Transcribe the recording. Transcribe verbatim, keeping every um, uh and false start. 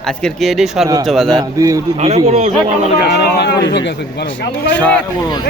আজকের কি এটাই সর্বোচ্চ বাজার?